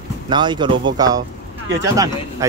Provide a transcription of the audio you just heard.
然后一个萝卜糕，有加蛋。哎。